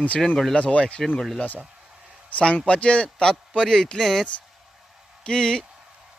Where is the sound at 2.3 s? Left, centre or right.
Left; by 4.2 s centre.